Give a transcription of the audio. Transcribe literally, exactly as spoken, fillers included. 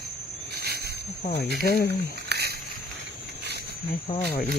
ไม่พออีกเลย ไม่พออีก.